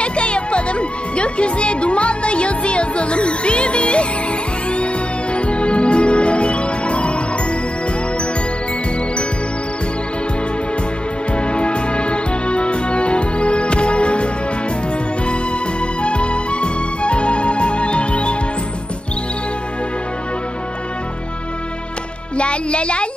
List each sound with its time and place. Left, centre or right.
0.0 s music: left
5.3 s music: left
11.3 s music: left
16.0 s music: left
22.4 s music: left